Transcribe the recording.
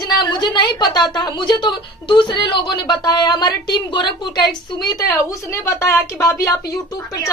ना मुझे नहीं पता था, मुझे तो दूसरे लोगों ने बताया। हमारे टीम गोरखपुर का एक सुमित है, उसने बताया कि भाभी आप यूट्यूब पर।